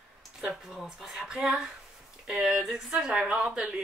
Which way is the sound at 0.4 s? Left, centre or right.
Centre.